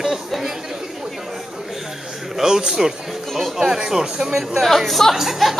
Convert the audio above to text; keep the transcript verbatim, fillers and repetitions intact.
Аутсорс. Аутсорс. Комментарии. Аутсорс.